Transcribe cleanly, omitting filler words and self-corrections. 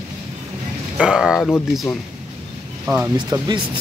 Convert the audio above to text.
Ah, not this one. Ah, Mr. Beast.